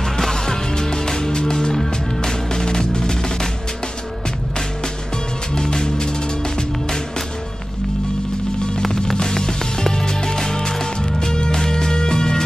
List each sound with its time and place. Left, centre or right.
0.0 s music: centre
4.6 s music: centre
8.8 s music: centre